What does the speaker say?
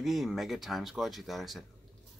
Maybe Mega Time Squad, she thought I said.